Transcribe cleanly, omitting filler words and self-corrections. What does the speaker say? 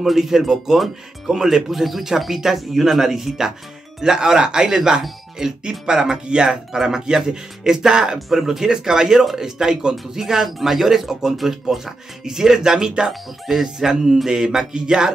Le hice el bocón, cómo le puse sus chapitas y una naricita. Ahora, ahí les va el tip para maquillarse. Está, por ejemplo, si eres caballero, está ahí con tus hijas mayores o con tu esposa. Y si eres damita, pues ustedes se han de maquillar.